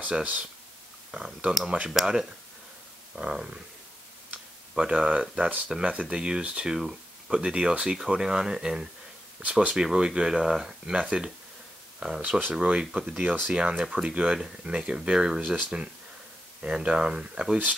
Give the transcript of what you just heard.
Process. Don't know much about it, but that's the method they use to put the DLC coating on it, and it's supposed to be a really good method. It's supposed to really put the DLC on there pretty good and make it very resistant. And I believe